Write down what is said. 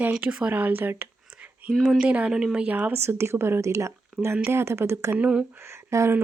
Thank you for all that. ಇನ್ಮುಂದೆ ನಾನು ನಿಮ್ಮ ಯಾವ ಸುದ್ದಿಗೂ ಬರೋದಿಲ್ಲ. ನನ್ನದೇ ಆದ ಬದುಕನ್ನು ನಾನು.